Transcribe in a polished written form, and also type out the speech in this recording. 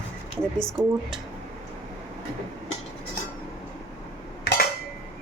Biscuit.